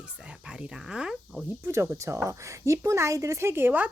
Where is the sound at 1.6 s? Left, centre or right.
Right.